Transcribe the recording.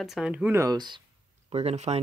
Sign. Who knows? We're going to find.